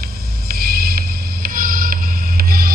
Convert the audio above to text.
(no speech)